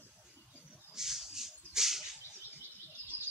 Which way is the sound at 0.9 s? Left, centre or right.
Centre.